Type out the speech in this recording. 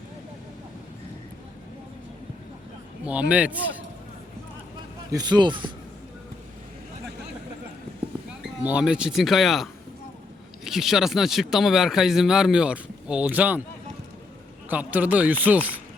Muhammed. Yusuf. Muhammed Çetinkaya. İki kişi arasından çıktı ama Berkay izin vermiyor. Oğulcan. Kaptırdı Yusuf.